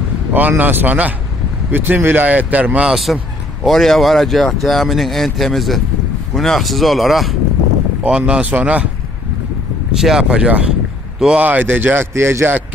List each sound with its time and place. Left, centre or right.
0.3 s speech: right
2.2 s speech: right
2.9 s speech: centre
8.0 s speech: right
9.9 s speech: centre
11.3 s speech: right
12.1 s speech: right